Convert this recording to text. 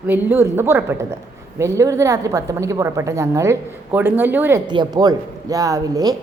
വെല്ലൂരിൽ നിന്ന് പുറപ്പെട്ടത്. വെല്ലൂരിൽ നിന്ന് രാത്രി 10 മണിക്ക് പുറപ്പെട്ട ഞങ്ങൾ കൊടുങ്ങല്ലൂരെത്തിയപ്പോൾ രാവിലെ.